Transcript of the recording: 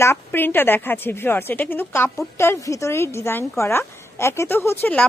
লাভ প্রিন্টটা দেখাচ্ছি ভিউয়ার্স, এটা কিন্তু কাপড়টার ভিতরেই ডিজাইন করা। একে তো হচ্ছে লাভ।